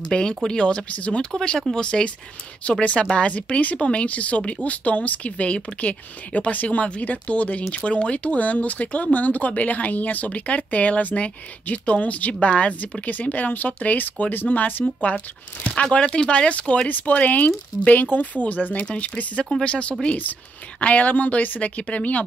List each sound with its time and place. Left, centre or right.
0.1 s speech: centre; by 15.1 s left
15.7 s speech: left